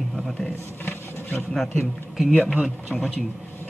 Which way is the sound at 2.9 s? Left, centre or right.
Centre.